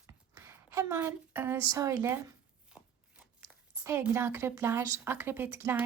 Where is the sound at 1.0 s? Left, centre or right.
Right.